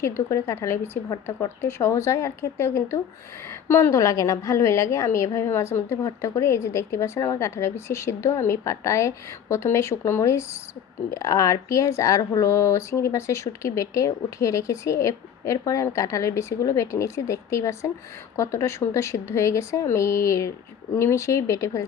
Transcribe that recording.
সিদ্ধ করে কাঁঠালের বিচি ভর্তা করতে সহজ হয় আর খেতেও কিন্তু মন্দ লাগে না, ভালোই লাগে। আমি এভাবে মাঝে মধ্যে ভর্তা করে, এই যে দেখতে পাচ্ছেন আমার কাঁঠালের বিচি সিদ্ধ। আমি পাটায় প্রথমে শুকনো মরিচ আর পেঁয়াজ আর হলো চিংড়ি মাছের শুটকি বেটে উঠিয়ে রেখেছি। এরপরে আমি কাঁঠালের বিচিগুলো বেটে নিয়েছি। দেখতেই পাচ্ছেন কতটা সুন্দর সিদ্ধ হয়ে গেছে। আমি নিমিষেই বেটে ফেলছি।